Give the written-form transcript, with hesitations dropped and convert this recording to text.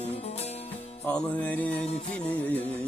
Alıverin fili.